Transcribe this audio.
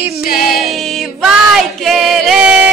Me vai querer.